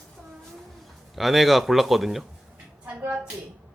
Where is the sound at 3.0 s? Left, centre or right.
Right.